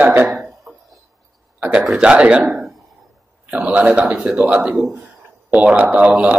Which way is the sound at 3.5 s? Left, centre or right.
Centre.